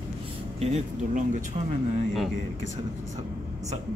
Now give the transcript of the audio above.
얘네도 놀라운 게 처음에는 이렇게.